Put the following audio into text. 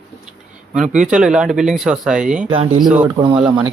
మన ఫ్యూచర్లో ఇలాంటి బిల్డింగ్స్ వస్తాయి. ఇలాంటి ఇల్లు కట్టుకోవడం వల్ల మనకి.